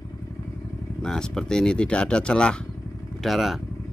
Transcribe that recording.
Nah, seperti ini, tidak ada celah udara.